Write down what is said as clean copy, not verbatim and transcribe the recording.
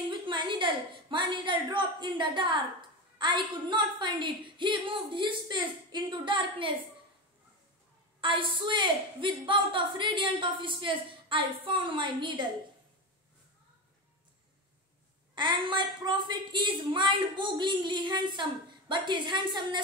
With my needle. My needle dropped in the dark. I could not find it. He moved his face into darkness. I swear, with bout of radiant of his face, I found my needle. And my prophet is mind-bogglingly handsome, but his handsomeness